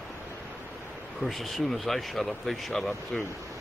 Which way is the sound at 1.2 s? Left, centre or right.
Centre.